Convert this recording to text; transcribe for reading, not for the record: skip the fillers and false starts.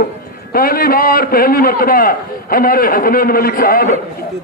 पहली बार पहली मर्तबा हमारे हसनैन मलिक साहब।